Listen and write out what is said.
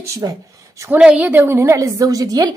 تشبه. شكون هي؟ داوين هنا على الزوجة ديال.